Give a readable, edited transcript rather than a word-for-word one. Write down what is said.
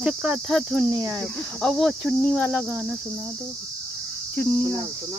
अच्छा, कथा सुनने आए हो। और वो चुन्नी वाला गाना सुना दो। चुन्नी वाला।